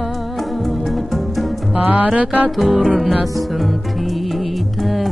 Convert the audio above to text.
Pare che torna a sentire.